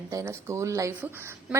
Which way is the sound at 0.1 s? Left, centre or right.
Right.